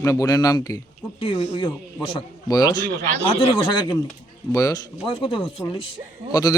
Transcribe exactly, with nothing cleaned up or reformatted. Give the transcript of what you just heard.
আপনার বোনের নাম কি? কুটি ওই বসাক। বয়স? আদুরি বসাকের কেমনি। বয়স? বয়স কত? চল্লিশ। কতদিন?